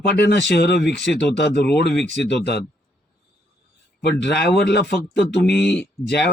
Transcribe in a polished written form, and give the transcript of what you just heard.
झपाट्यानं शहरं विकसित होतात, रोड विकसित होतात, पण ड्रायव्हरला फक्त तुम्ही ज्या